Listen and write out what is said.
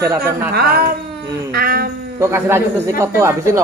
Makan. Tuh kasih lagi tuh si tuh, habisin.